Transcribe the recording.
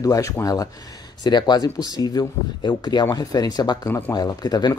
Com ela. Seria quase impossível eu criar uma referência bacana com ela. Porque tá vendo?